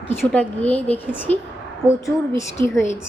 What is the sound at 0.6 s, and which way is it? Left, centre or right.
Speech, left.